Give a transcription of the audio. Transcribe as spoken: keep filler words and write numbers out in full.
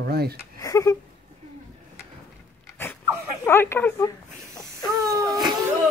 Right. I can't.